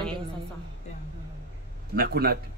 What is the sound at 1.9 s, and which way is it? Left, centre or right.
Speech, right.